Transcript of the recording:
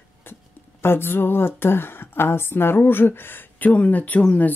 Под золото, а снаружи темно-темно.